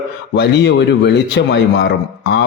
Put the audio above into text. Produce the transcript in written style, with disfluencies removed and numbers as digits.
വലിയ ഒരു വെളിച്ചമായി മാറും. ആ